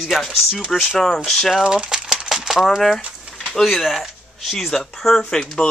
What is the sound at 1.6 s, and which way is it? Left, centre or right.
Crumpling, centre.